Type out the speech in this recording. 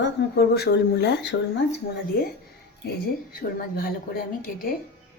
এখন করবো শোল মূলা, শোল মাছ মূলা দিয়ে। এই যে শোল মাছ ভালো করে আমি কেটে।